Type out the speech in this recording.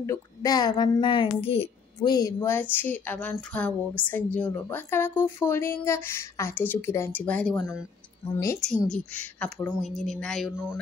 Dda bannange, gwe lwaki abantu abo olusajja olwo lwakala kufuulinga? Ate jjukira nti baali wano mu meeting, Apollo mwennyini n'ayonoona.